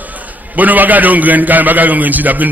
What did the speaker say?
Bon, nou pa gade yon grenn, pa gade yon grenn sida vin.